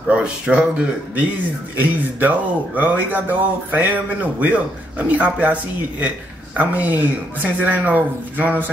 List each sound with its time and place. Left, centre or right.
0.1 s speech: centre
1.8 s speech: right